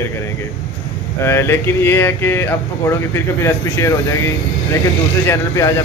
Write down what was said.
करेंगे। लेकिन ये है कि अब पकौड़ों की फिर कभी रेसिपी शेयर हो जाएगी, लेकिन दूसरे चैनल पे आज।